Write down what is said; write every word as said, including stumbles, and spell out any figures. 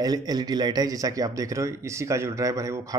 L E D light है, जैसा कि आप देख रहे हो। इसी का जो ड्राइवर है वो।